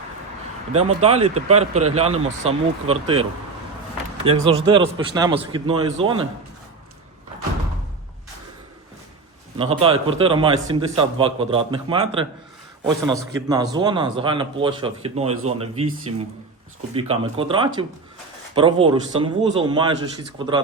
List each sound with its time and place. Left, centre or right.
0.7 s a man's voice: centre
9.6 s a man's voice: centre